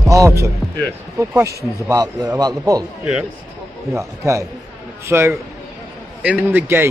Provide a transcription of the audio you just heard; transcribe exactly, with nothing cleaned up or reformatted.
Autumn. Yeah. A couple of questions about the about the bull. Yeah. Yeah. Okay. So, in the game.